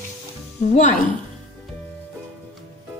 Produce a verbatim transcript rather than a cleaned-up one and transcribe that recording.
Y.